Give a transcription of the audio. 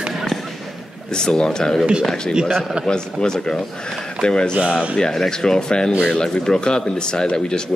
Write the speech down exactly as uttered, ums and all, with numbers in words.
This is a long time ago, but actually it was, it was, was a girl. There was, um, yeah, an ex-girlfriend where like we broke up and decided that we just